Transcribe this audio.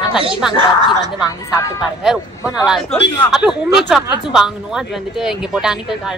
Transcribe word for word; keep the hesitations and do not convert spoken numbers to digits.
கண்டிப்பாக அங்கே பர்ஃபி வந்து வாங்கி சாப்பிட்டு பாருங்க, ரொம்ப நல்லா இருக்கும். அப்புறம் ஹோம்மேட் சாக்லேட்ஸும் வாங்கணும். அது வந்துட்டு இங்கே பொட்டானிக்கல் கார்டன்.